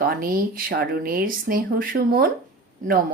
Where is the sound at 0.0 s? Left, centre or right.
Right.